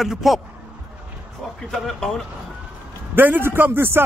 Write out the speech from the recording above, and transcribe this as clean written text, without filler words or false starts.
To pop. Fuck it, They need to come this side.